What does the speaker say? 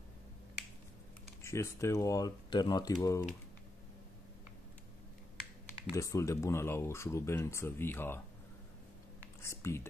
Și este o alternativă destul de bună la o șurubelniță Wiha Speed.